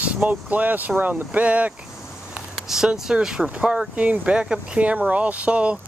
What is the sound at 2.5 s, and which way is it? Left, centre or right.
Speech, centre.